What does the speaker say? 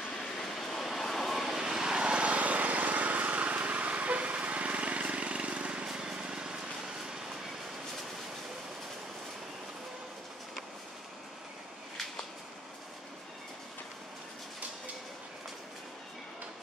(no speech)